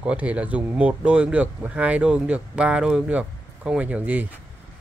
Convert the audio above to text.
Có thể là dùng một đôi cũng được, hai đôi cũng được, ba đôi cũng được, không ảnh hưởng gì.